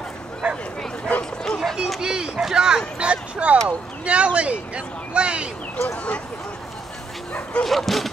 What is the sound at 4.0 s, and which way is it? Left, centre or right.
Speech, right.